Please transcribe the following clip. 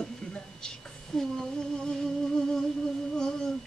Magic.